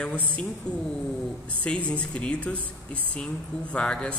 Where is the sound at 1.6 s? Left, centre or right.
Centre.